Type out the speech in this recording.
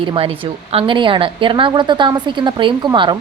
തീരുമാനിച്ചു. അങ്ങനെയാണ് എറണാകുളത്ത് താമസിക്കുന്ന പ്രേംകുമാറും